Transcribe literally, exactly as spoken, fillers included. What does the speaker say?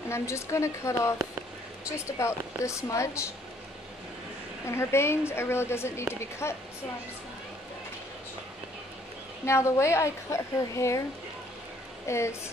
And I'm just gonna cut off just about this much. And her bangs, it really doesn't need to be cut, so I'm just gonna cut that much. Now the way I cut her hair is